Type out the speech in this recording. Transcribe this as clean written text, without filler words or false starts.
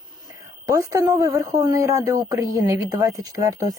Постанови Верховної Ради України від 24.